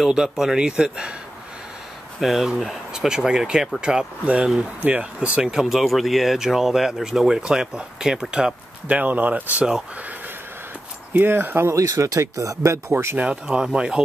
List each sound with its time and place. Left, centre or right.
0.0 s speech: centre
2.1 s speech: centre; by 5.4 s right
5.4 s speech: centre
8.8 s speech: right
11.1 s speech: right
11.9 s speech: right
13.2 s speech: centre